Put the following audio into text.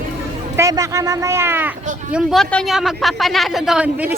Te, baka mamaya, yung boto nyo magpapanalo doon. Bilis.